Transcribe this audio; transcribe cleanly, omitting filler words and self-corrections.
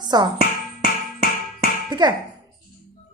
सा, ठीक है।